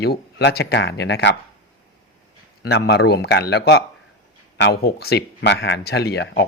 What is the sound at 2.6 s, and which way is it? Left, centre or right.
Speech, left.